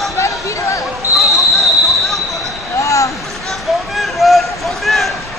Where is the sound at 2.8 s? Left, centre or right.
Left.